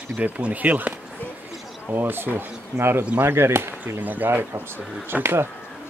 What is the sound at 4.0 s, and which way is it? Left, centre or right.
Speech, right.